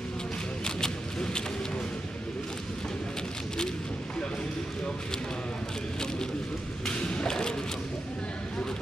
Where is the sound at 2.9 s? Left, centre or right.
Centre.